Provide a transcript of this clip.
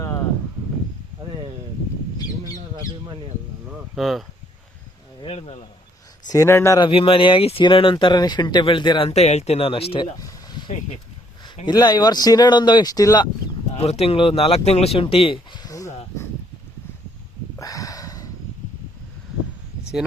ಅದೇ ನಿನ್ನ ಅಭಿಮಾನಿ ಅಲ್ಲ ನಾನು. ಹೇಳ್ದಲ್ಲ. ಸೀನಣ್ಣರ ಅಭಿಮಾನಿಯಾಗಿ ಸೀನಣ್ಣನ ಥರನೇ ಶುಂಠಿ ಬೆಳ್ದಿರ ಅಂತ ಹೇಳ್ತೀನಿ ನಾನು ಅಷ್ಟೇ. ಇಲ್ಲ, ಈ ವರ್ಷ ಸೀನಣ್ಣೊಂದು ಇಷ್ಟಿಲ್ಲ, 3 ತಿಂಗಳು 4 ತಿಂಗಳು ಶುಂಠಿ. ಹೌದಾ? ಸೀನ.